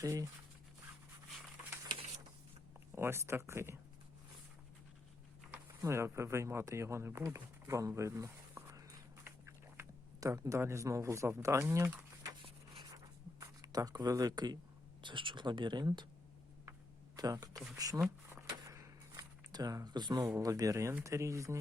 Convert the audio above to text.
Ось такий. Ну, я виймати його не буду, вам видно. Так, далі знову завдання. Так, великий. Це що, лабіринт? Так, точно. Так, знову лабіринти різні.